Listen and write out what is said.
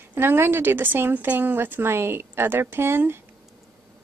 And I'm going to do the same thing with my other pin.